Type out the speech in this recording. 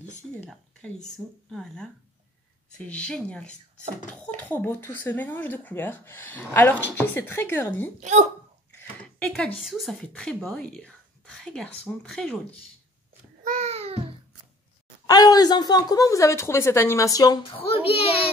Ici et là, Calissou, voilà. C'est génial, c'est trop trop beau tout ce mélange de couleurs. Alors Chichi, c'est très girly. Et Calissou, ça fait très boy, très garçon, très joli. Wow. Alors les enfants, comment vous avez trouvé cette animation? Trop bien.